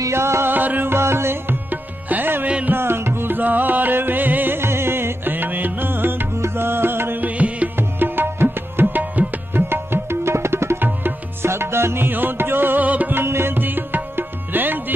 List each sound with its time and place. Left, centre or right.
0.1 s music: right
0.5 s music: right
7.2 s music: right
8.0 s music: right
10.2 s music: right
13.1 s music: right